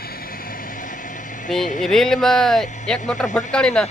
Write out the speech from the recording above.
તે રીલમાં એક મોટર ભટકાણી ના.